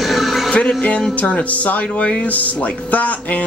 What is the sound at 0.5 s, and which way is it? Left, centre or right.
Speech, left.